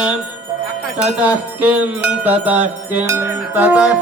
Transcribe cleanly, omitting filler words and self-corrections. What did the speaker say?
తతః కిం తతః కిం తతః.